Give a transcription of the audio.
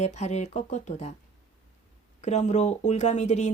팔을 꺾었도다. 그러므로 올가미들이.